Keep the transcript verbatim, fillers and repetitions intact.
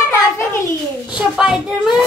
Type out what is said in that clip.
Rafe के लिए। Spiderman.